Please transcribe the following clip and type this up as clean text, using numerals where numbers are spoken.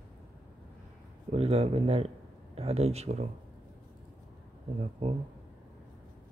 우리가 맨날 하던 식으로 해갖고.